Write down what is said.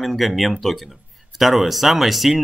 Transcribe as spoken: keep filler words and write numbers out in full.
Мем-токенов. Второе. Самая сильная.